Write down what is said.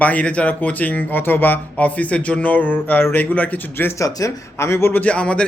বাহিরে যারা কোচিং অথবা অফিসের জন্য রেগুলার কিছু ড্রেস চাচ্ছেন, আমি বলবো যে আমাদের।